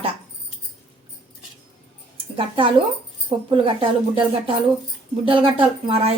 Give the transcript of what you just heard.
గట్టాలు, పప్పులు గట్టాలు, బుడ్డలు గట్టాలు, బుడ్డలు గట్టాలు మా.